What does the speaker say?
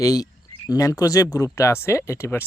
এই ম্যানকোজেব গ্রুপটা আছে 80%।